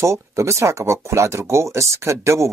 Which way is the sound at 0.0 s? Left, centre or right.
Right.